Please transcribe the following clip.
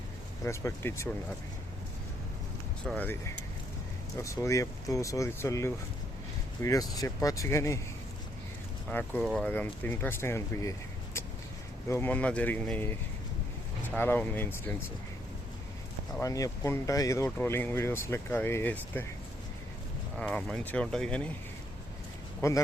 Respect ఇచ్చి ఉండాలి. So అది సోది చెప్తూ సోది సొల్లు వీడియోస్ చెప్పచ్చు, కానీ నాకు అది అంత ఇంట్రెస్టింగ్ అనిపించాయి. ఏదో మొన్న జరిగినాయి చాలా ఉన్నాయి ఇన్సిడెంట్స్, అవన్నీ చెప్పుకుంటా ఏదో ట్రోలింగ్ వీడియోస్ లెక్క వేస్తే మంచిగా ఉంటుంది. కానీ కొందరు.